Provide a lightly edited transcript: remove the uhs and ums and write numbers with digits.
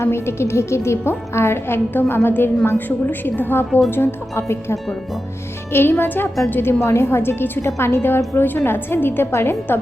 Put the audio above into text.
আমি এটাকে ঢেকে দিব আর একদম আমাদের মাংসগুলো সিদ্ধ হওয়া পর্যন্ত অপেক্ষা করব। এরই মাঝে আপনার যদি মনে হয় যে কিছুটা পানি দেওয়ার প্রয়োজন আছে, দিতে পারেন, তবে।